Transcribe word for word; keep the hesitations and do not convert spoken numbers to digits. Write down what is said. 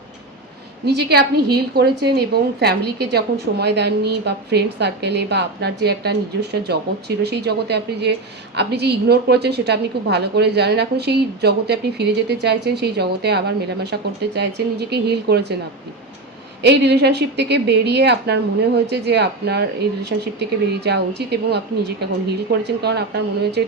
নিজেকে আপনি হিল করেছেন এবং ফ্যামিলিকে যখন সময় দেননি বা ফ্রেন্ড সার্কেলে বা আপনার যে একটা নিজস্ব জগৎ ছিল, সেই জগতে আপনি যে আপনি যে ইগনোর করেছেন সেটা আপনি খুব ভালো করে জানেন। এখন সেই জগতে আপনি ফিরে যেতে চাইছেন, সেই জগতে আবার মেলামেশা করতে চাইছেন, নিজেকে হিল করেছেন আপনি। এই রিলেশনশিপ থেকে বেরিয়ে আপনার মনে হয়েছে যে আপনার এই রিলেশনশিপ থেকে বেরিয়ে যাওয়া উচিত এবং আপনি নিজেকে এখন হিল করেছেন, কারণ আপনার মনে হয়েছে।